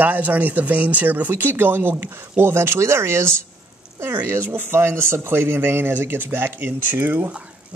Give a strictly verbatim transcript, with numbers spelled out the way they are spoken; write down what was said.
Dives underneath the veins here, but if we keep going, we'll, we'll eventually, there he is. There he is. We'll find the subclavian vein as it gets back into